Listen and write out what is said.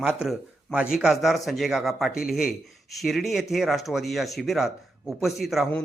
मात्र माजी खासदार संजय काका पाटील हे शिर्डी येथे राष्ट्रवादीच्या शिबिरात उपस्थित राहून.